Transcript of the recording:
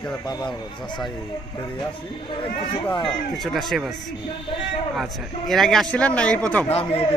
বাজার যাচাই করে আছি কিছুটা। কিছুটা সেভ আছে। আচ্ছা, এর আগে আসছিলেন না এই প্রথম? না, আমি।